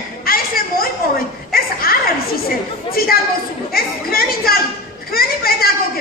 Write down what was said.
აი ესე მოიპოვეთ, ეს არ არის ისე ციდან მოსული, ეს თქვენი ძალით, თქვენი პედაგოგები.